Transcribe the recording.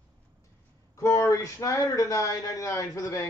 Cory Schneider to 999 for the